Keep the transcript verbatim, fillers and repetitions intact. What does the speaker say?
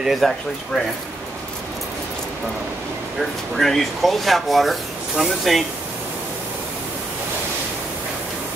It is actually spraying. Uh, here, we're gonna use cold tap water from the sink.